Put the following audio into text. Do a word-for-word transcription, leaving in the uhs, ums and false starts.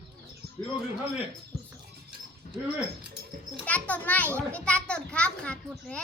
พี่ว่าพี่ท่านนี่ พี่พี่ ไปตัดต้นไม้ไปตัดต้นข้ามขาดหมดเลย